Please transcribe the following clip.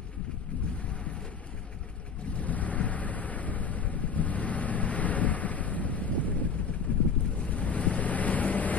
(no speech)